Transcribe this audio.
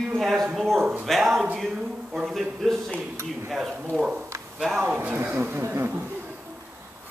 Has more value, or do you think this scenic view has more value?